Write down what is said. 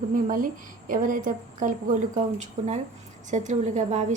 మిమ్మల్ని ఎవరైతే కలుపుగోలుగా ఉంచుకున్నారో శత్రువులుగా భావి.